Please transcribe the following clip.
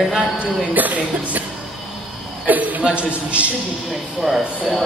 Not doing things as much as we should be doing for ourselves.